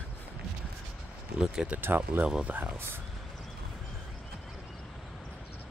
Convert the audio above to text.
Look at the top level of the house.